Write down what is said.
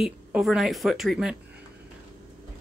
Overnight foot treatment.